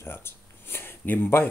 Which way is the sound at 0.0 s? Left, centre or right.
Left.